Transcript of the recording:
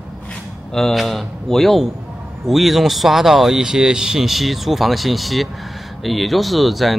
我又无意中刷到一些信息，租房信息，也就是在。